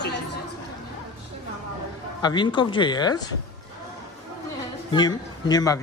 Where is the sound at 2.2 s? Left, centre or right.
Centre.